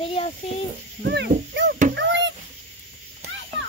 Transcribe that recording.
Video, see? No, I want it.